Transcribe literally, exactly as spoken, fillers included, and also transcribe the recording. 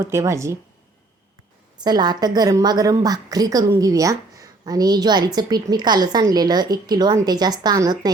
होते भाजी. चला आता गरमागरम भाकरी करून घेऊया. आणि ज्वारीचं पीठ मी कालच आणलेलं, एक किलो आणते, जास्त आणत नाही.